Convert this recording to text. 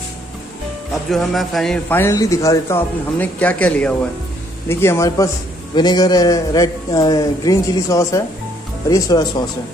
अब जो है मैं फाइनली दिखा देता हूँ हमने क्या क्या लिया हुआ है। देखिए हमारे पास विनेगर है, green chilli sauce है और ये सोया सॉस है।